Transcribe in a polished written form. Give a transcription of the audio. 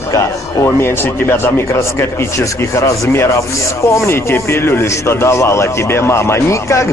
Уменьшить тебя до микроскопических размеров. Вспомни те пилюли, что давала тебе мама. Никогда.